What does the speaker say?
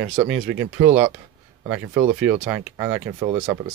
So that means we can pull up and I can fill the fuel tank and I can fill this up at the